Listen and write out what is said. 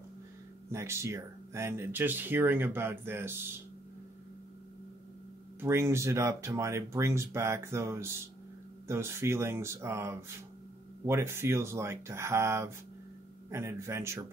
next year. And just hearing about this brings it up to mind. It brings back those feelings of what it feels like to have an adventure.